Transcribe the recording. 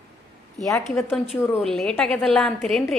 ಯಾಕೆ ಇವತ್ತೊಂಚೂರು ಲೇಟ್ ಆಗ್ಯದಲ್ಲ ಅಂತೀರೇನ್ರಿ?